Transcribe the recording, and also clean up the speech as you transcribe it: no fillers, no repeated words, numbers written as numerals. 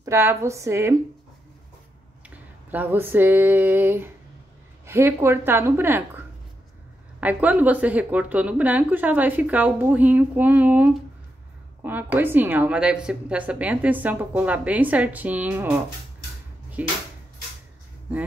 Pra você recortar no branco. Aí, quando você recortou no branco, já vai ficar o burrinho com a coisinha, ó. Mas daí você presta bem atenção pra colar bem certinho, ó. Aqui, né?